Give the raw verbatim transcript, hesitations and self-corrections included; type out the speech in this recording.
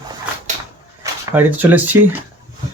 বাড়িতে চলে এসেছি।